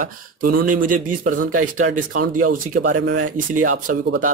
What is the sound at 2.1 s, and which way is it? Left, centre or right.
Speech, right.